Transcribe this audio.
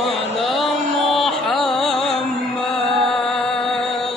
على محمد.